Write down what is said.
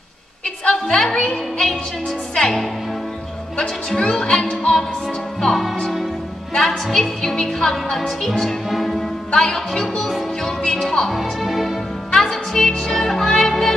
It's a very ancient saying, but a true and honest thought, that if you become a teacher, by your pupils you'll be taught. As a teacher, I've been